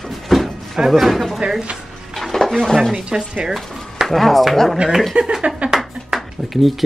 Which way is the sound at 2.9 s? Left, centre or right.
Centre.